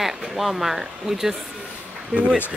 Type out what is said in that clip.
At Walmart. We went.